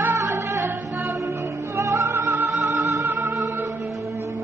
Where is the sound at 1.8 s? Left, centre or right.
Right.